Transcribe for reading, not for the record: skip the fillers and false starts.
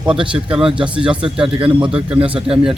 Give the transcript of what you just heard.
उत्पादक शेतकऱ्यांना जास्तीत जास्त त्या ठिकाणी मदत करण्यासाठी आम्ही या.